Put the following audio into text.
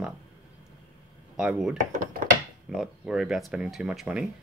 Up. I would not worry about spending too much money.